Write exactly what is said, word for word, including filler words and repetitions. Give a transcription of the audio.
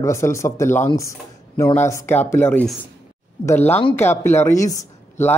Vessels of the lungs known as capillaries. The lung capillaries lie